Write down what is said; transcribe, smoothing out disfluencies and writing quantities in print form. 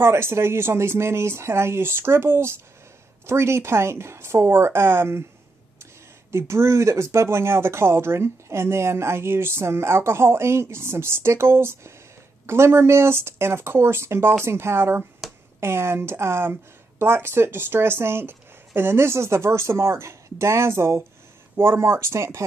Products that I use on these minis, and I use Scribbles 3D paint for the brew that was bubbling out of the cauldron, and then I used some alcohol ink, some stickles, glimmer mist, and of course embossing powder, and black soot distress ink. And then this is the Versamark Dazzle watermark stamp pad.